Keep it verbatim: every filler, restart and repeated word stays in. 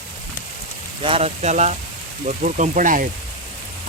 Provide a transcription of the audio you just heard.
या रस्त्याला भरपूर कंपन्या आहेत.